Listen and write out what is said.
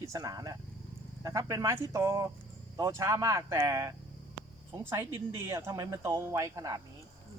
ปริศนาเนี่ย นะครับ เป็นไม้ที่โตช้ามากแต่ สงสัยดินดีอะทำไมมันโตไวขนาดนี้